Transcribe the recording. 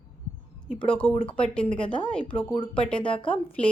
ఇప్పుడు ఒక ఉడుకు పట్టింది కదా, ఇప్పుడు ఒక ఉడుకు పట్టేదాకా.